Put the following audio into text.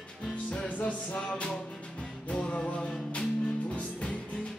Vse za sabo morava pustiti.